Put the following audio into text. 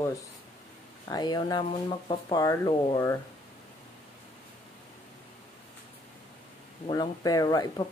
Ayaw namon magpa-parlor. Walang pera.